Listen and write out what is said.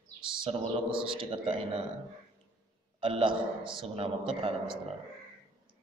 సర్వలోక సృష్టికర్త అయిన అల్లాహ్ శుభనామంతో ప్రారంభిస్తున్నాను.